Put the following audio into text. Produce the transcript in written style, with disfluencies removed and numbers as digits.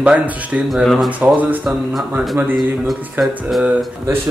Beinen zu stehen, weil wenn man zu Hause ist, dann hat man halt immer die Möglichkeit, Wäsche.